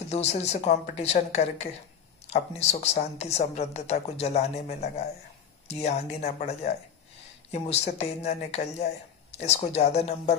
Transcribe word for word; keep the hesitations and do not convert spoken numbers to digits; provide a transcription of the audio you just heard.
दूसरे से कंपटीशन करके अपनी सुख शांति समृद्धता को जलाने में लगाए। ये आगे ना बढ़ जाए, ये मुझसे तेज ना निकल जाए, इसको ज़्यादा नंबर।